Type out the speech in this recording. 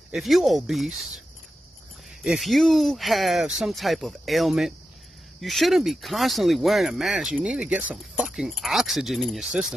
If you obese, if you have some type of ailment, you shouldn't be constantly wearing a mask. You need to get some fucking oxygen in your system.